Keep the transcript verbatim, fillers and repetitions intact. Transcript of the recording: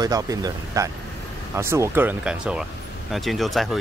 味道变得很淡啊，是我个人的感受啦。那今天就再喝。